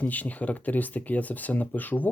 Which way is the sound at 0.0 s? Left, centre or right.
Left.